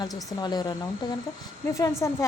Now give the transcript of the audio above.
చూస్తున్న వాళ్ళు ఎవరైనా ఉంటే కనుక మీ ఫ్రెండ్స్ అండ్